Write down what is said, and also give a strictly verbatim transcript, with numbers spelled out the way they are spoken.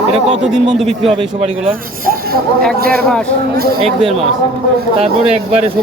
এটা কতদিন বন্ধু বিক্রি হবে এই সুপারিগুলো? এক দেড় মাস। এক দেড় মাস, তারপরে একবারে।